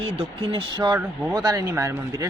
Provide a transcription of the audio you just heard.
দক্ষিণেশ্বর ভবতারিণী মায়ের মন্দিরের।